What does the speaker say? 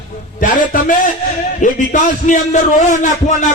ત્યારે તમે એ વિકાસની અંદર રોડા નાખવાના.